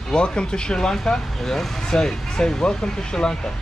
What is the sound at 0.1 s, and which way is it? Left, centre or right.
Speech, centre.